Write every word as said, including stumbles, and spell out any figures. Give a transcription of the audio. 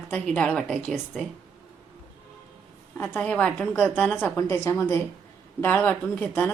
ही डाळ वाटायची असते. आता हे वाटण करतानाच आपण त्याच्यामध्ये डाळ वाटून घेताना.